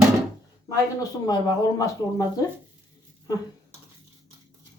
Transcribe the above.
Maydanozum var bak, olmazsa olmazı. Heh.